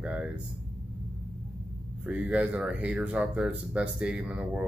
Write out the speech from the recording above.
Guys. For you guys that are haters out there, it's the best stadium in the world.